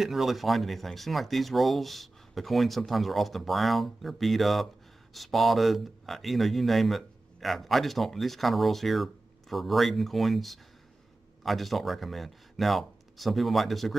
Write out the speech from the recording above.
Didn't really find anything. Seemed like these rolls, the coins sometimes are often brown, they're beat up, spotted, you know, you name it. I just don't, these kind of rolls here for grading coins, I just don't recommend. Now, some people might disagree.